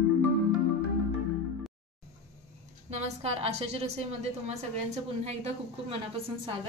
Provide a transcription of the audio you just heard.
नमस्कार, आशाची रसोईमध्ये तुम्हा सगळ्यांचं पुन्हा एकदा खूप खूप मनापासून स्वागत.